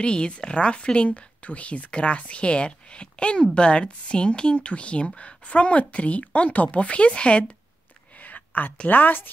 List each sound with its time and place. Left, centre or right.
0.0 s speech: left
8.2 s a sound: left
8.8 s speech: left